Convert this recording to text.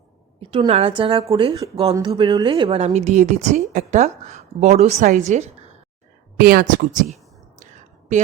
একটু নাড়াচাড়া করে গন্ধ বেরোলে এবার আমি দিয়ে দিচ্ছি একটা বড় সাইজের পেঁয়াজ কুচি।